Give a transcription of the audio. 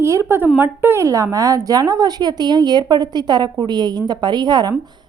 ஈர்ப்பது மட்டும் இல்லாமல் ஜனவசியத்தையும் ஏற்படுத்தி தரக்கூடிய இந்த பரிகாரம்.